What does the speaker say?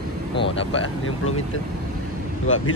Oh, dapat lah 50 meter. Sebab bila